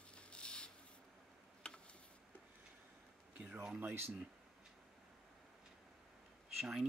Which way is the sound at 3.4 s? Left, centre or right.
Centre.